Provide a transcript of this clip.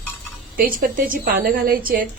तेजपत्त्याची पानं घालायची आहेत.